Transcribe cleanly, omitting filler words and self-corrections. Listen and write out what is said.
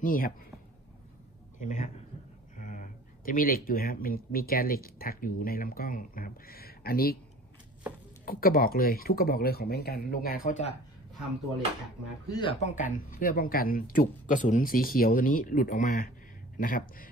นี่ครับ เห็นไหมฮะ จะมีเหล็กอยู่ครับมีแกนเหล็กถักอยู่ในลำกล้องนะครับ อันนี้ ทุกกระบอกเลย ทุกกระบอกเลยของแบงกันโรงงานเขาจะทำตัวเหล็กถักมาเพื่อป้องกันจุกกระสุนสีเขียวตัวนี้หลุดออกมานะครับ